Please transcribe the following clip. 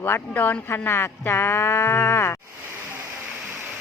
วัดดอนขนากจ้า